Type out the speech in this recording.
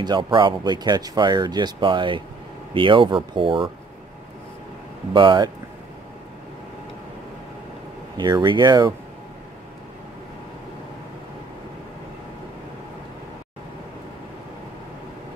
I'll probably catch fire just by the overpour, but here we go.